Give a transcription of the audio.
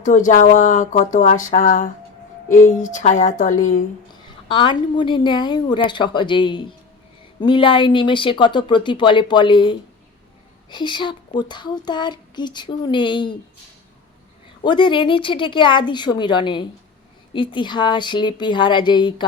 কত যাওয়া কত আসা এই ছায়াতলে, আনমনে নেয় ওরা সহজেই, মিলায় নিমেষে কত প্রতিপলে পলে, হিসাব কোথাও তার কিছু নেই। ওদের এনেছে ডেকে আদি সমীরণে, ইতিহাস লিপি হারা যেই।